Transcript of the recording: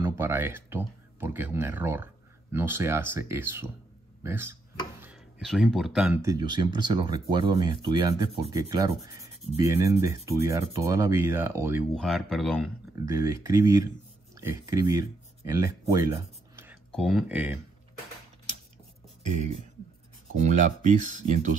Para esto, porque es un error. No se hace eso. ¿Ves? Eso es importante. Yo siempre se los recuerdo a mis estudiantes porque, claro, vienen de estudiar toda la vida o dibujar, perdón, de escribir en la escuela con un lápiz y entonces